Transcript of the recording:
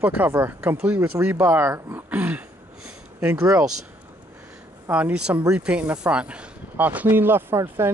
Cover, complete with rebar and grills. Need some repaint in the front. Clean left front fender.